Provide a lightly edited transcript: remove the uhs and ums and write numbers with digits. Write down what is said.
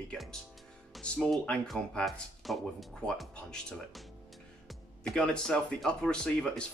Games. Small and compact, but with quite a punch to it. The gun itself, the upper receiver is